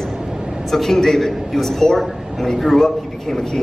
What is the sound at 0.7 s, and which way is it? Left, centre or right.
A man's voice, centre.